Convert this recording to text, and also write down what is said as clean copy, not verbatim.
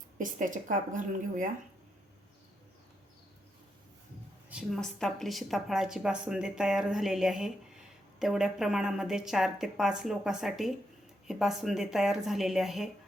पिस्त्याचे काप घालून घेऊया. अशी मस्त आपली सीताफळाची बासुंदी तयार झालेली आहे. तेवढ्या प्रमाणामध्ये 4 ते 5 लोकांसाठी ही बासुंदी तयार झालेली आहे.